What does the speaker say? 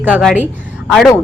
गाडी अडवून.